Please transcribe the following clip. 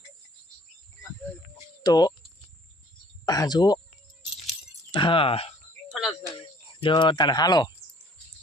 તો હા, જુઓ, હા, જો તને હાલો.